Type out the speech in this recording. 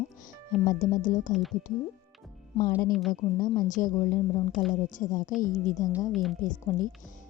మధ్య మధ్యలో కలుపుతూ మాడనివ్వకుండా మంచిగా golden brown colour వచ్చేదాకా ఈ విధంగా వేంపేసుకోండి.